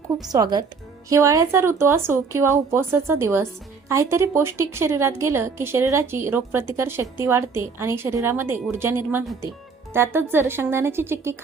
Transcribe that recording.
खूप स्वागत. हिवाळ्याचा ऋतू असो किंवा उपवासाचा दिवस, काहीतरी पौष्टिक शरीरात गेलं की शरीराची रोगप्रतिकार शक्ती वाढते आणि शरीरामध्ये ऊर्जा निर्माण होते. त्यातच जर शेंगदाण्याची चिक्की.